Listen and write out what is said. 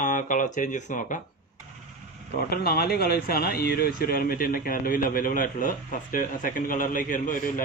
Colour changes നോക്കാം. Total 4 കളേഴ്സാണ് ഈ ഒരു ചുരിദാർ മെറ്റീരിയലിന്റെ കാറ്റലോഗിൽ അവൈലബിൾ ആയിട്ടുള്ളത്. ഫസ്റ്റ് സെക്കൻഡ് കളറിലേക്ക് വരുമ്പോൾ ഒരു